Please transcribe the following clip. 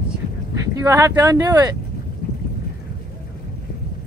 You're gonna have to undo it.